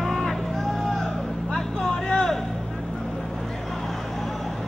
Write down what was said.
Bakar dia.